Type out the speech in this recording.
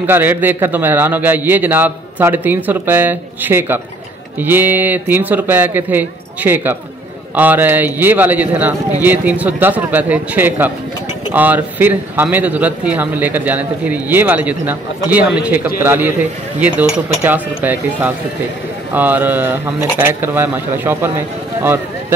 इनका रेट देखकर तो मैं हैरान हो गया। ये जनाब 350 रुपये 6 कप, ये 300 रुपये के थे 6 कप, और ये वाले जो थे ना ये 310 रुपये थे 6 कप। और फिर हमें तो ज़रूरत थी, हमें लेकर जाने थे। फिर ये वाले जो थे ना ये हमने 6 कप करा लिए थे, ये 250 रुपये के हिसाब से थे और हमने पैक करवाया माशाल्लाह शॉपर में। और।